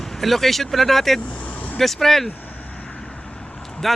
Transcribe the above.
Ang location pala natin, best friend.